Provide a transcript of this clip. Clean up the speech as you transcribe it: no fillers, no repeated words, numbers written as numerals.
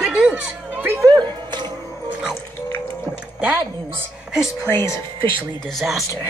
Good news, free food. Bad news, this play is officially a disaster.